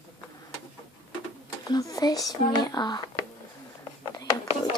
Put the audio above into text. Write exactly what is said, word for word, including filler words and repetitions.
No weź mnie, a. To ja pójdę.